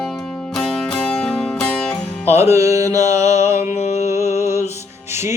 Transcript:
Arı namus.